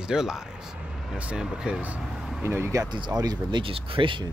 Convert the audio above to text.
Their lives. You know what I'm saying? Because, you know, you got all these religious Christians.